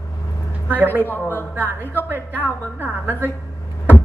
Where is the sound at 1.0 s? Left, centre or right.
Left.